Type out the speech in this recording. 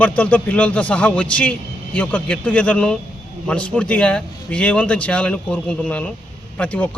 భర్తలతో పిల్లలతో సహా వచ్చి ఈ యొక్క గెట్ టుగెదర్ను మనస్ఫూర్తిగా విజయవంతం చేయాలని కోరుకుంటున్నాను. ప్రతి ఒక్క.